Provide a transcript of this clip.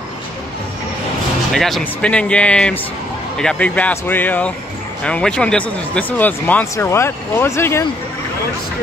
They got some spinning games. They got Big Bass Wheel. And which one this is? This was Monster what? What was it again?